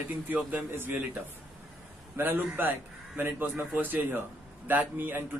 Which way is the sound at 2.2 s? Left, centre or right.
Right.